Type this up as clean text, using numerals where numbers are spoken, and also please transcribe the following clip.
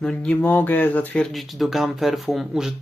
No nie mogę zatwierdzić do gam perfum.